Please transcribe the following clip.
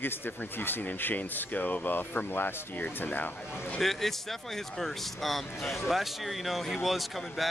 Biggest difference you've seen in Shayne Skov from last year to now? It's definitely his burst. Last year, you know, he was coming back.